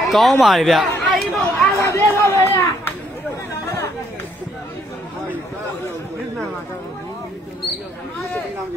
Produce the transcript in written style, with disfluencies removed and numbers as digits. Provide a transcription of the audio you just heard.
ကောင်းပါတယ်ဗျ။